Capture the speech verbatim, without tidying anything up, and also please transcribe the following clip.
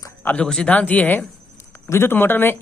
अब देखो सिद्धांत ये है, विद्युत मोटर में।